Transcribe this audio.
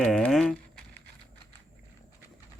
네.